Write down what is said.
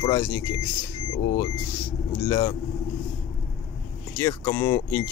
Праздники. Вот. Для тех, кому интересно.